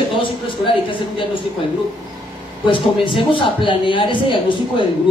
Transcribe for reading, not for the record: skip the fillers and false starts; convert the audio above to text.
De todo ciclo escolar hay que hacer un diagnóstico del grupo. Pues comencemos a planear ese diagnóstico del grupo.